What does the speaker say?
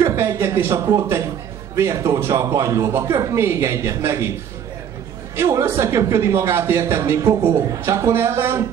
Köp egyet, és akkor ott egy vértócsa a kagylóba. Köp még egyet megint. Jól összeköpködi magát, érted, még Kokó Csakon ellen.